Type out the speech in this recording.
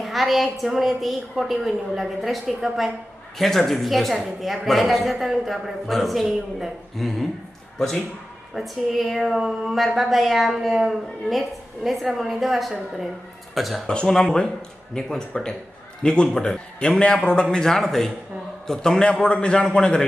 હારી આંખ જમણી હતી એ ખોટી હોય ને એવું લાગે, દ્રષ્ટિ કપાય. ખેંચાતી હતી દ્રષ્ટિ. ખેંચાતી હતી. આપણે હાલ્યા જતા હોય ને તો આપણે પડી જાય એવું લાગે. હમ હમ પછી? પછી મારા બાબાએ અમને નેચરામોરની દવા શરૂ કરાવી. અચ્છા, શું નામ ભાઈ? નિકુંજ પટેલ. નિકુંજ પટેલ. એમને આ પ્રોડક્ટની જાણ થઈ તો તમને આ પ્રોડક્ટની જાણ કોણે કરેલી?